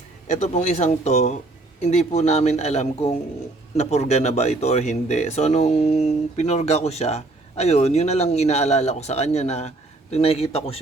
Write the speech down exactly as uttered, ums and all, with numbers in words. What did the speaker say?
Ito pong isang to, hindi po namin alam kung napurga na ba ito or hindi. So nung pinurga ko siya, ayun, yun na lang inaalala ko sa kanya na tuwing nakikita ko siya.